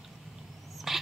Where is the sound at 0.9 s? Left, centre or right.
Centre.